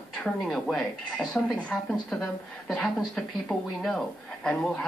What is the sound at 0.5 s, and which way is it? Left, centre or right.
Speech, centre.